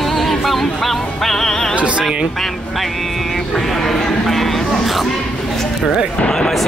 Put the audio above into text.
Just singing. All right. I myself.